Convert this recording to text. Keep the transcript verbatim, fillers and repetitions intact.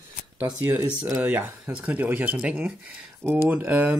Das hier ist, äh, ja, das könnt ihr euch ja schon denken. Und, ähm,